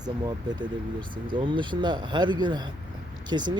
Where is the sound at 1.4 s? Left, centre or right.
Centre.